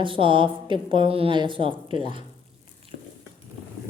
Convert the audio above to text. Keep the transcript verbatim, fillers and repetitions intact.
Soft, ഇപ്പോഴും നല്ല സോഫ്റ്റിലാണ്.